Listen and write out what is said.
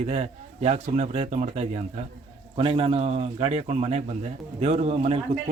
ಇದೆ, ಯಾಕೆ ಸುಮ್ಮನೆ ಪ್ರಯತ್ನ ಮಾಡ್ತಾ ಇದೆಯಾ ಅಂತ. ಕೊನೆಗೆ ನಾನು ಗಾಡಿ ಹಾಕೊಂಡು ಮನೆಗೆ ಬಂದೆ. ದೇವರು ಮನೇಲಿ ಕುತ್ಕೊಂಡು.